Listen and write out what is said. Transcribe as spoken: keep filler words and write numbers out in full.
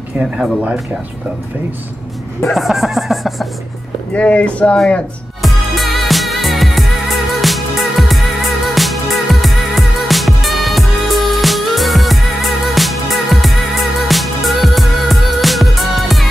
Can't have a live cast without a face. Yay, science!